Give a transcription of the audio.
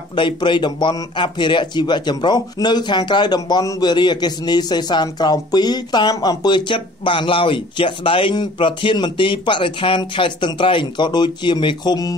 ដីព្រៃតំបន់អភិរក្សជីវៈចម្រុះនៅខាងក្រៅតំបន់វារីអគ្គិសនីសេសានក្រោម2តាមអំពើចិត្តបានឡើយ។ ជាក់ស្ដែងប្រធានមន្ទីរបរិស្ថានខេត្តស្ទឹងត្រែងក៏ដូចជាមេឃុំ